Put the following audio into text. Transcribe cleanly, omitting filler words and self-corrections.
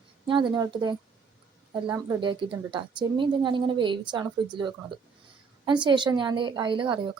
ഞാൻ അതിനോട്ട് എല്ലാം റെഡിയാക്കിയിട്ടുണ്ട് കേട്ടോ. ചെമ്മീൻ ഇത് ഞാനിങ്ങനെ വേവിച്ചാണ് ഫ്രിഡ്ജിൽ വെക്കുന്നത്. അതിന് ശേഷം ഞാൻ അയില കറി വെക്കാം.